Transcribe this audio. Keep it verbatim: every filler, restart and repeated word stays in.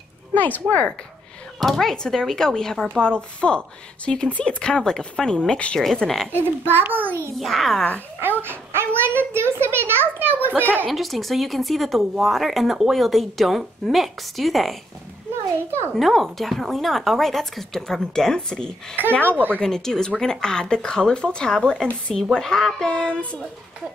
Nice work. All right, so there we go. We have our bottle full. So you can see it's kind of like a funny mixture, isn't it? It's bubbly. Yeah. I, I want to do something else now with it. Look how interesting. So you can see that the water and the oil, they don't mix, do they? No, they don't. No, definitely not. All right, that's 'cause from density. Now what we're gonna do is we're gonna add the colorful tablet and see what happens.